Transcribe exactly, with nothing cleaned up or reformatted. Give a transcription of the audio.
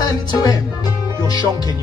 Hand it to him. You're shonking.